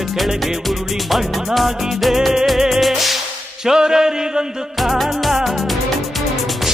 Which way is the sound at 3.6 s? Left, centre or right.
Right.